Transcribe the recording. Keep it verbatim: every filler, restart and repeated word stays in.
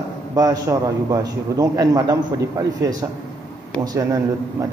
Bashara yubashiru. Donc, une madame, il ne faut pas lui faire ça concernant l'autre madame.